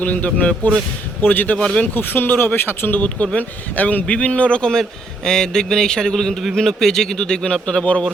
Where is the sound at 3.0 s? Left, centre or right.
Left.